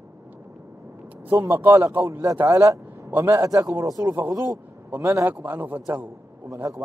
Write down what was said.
ثم قال قول الله تعالى: وما أتاكم الرسول فخذوه وما نهاكم عنه فانتهوا. وما نهاكم.